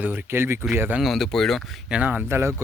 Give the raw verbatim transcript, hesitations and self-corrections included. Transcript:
அது ஒரு கேள்விக்குறியாக தாங்க வந்து போயிடும். ஏன்னா அந்த அளவுக்கு.